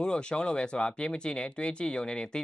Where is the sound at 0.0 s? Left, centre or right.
Centre.